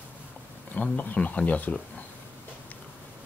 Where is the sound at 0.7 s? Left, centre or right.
Left.